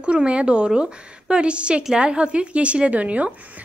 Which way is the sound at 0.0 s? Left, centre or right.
Right.